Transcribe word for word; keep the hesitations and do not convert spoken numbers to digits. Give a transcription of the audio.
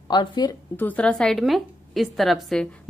और फिर दूसरा साइड में इस तरफ से।